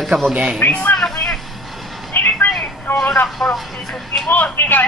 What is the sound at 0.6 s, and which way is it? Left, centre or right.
Speech, left.